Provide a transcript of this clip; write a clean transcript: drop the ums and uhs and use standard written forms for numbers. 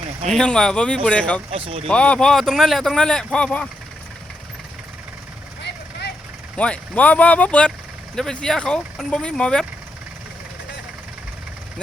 ยังว่าบ่มีผู้ใดครับ เอาโซ่ดึง พอพอตรงนั้นแหละตรงนั้นแหละพอพอ ห่วยบ่บ่บ่เปิดเดี๋ยวไปเสียเขามันบ่มีหมอเวท